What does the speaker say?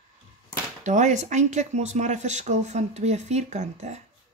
Daai is eintlik mos maar 'n verskil van twee vierkante.